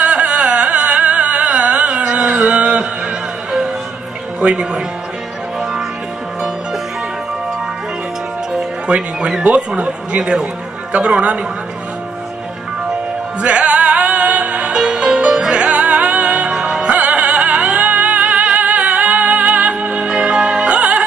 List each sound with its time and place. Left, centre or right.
0.0 s music: right
4.4 s speech: centre
5.6 s music: centre
8.8 s speech: right
13.4 s music: right
15.5 s music: right